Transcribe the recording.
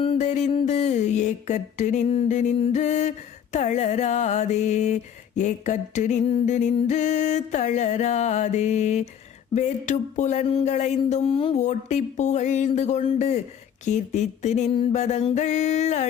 தெரிந்து ஏக்கற்று நின்று நின்று தளராதே, ஏக்கற்று நின்று நின்று தளராதே. வேற்றுப் புலன்களைந்தும் ஓட்டிப் புகழ்ந்து கொண்டு கீர்த்தித்து நின்பதங்கள்.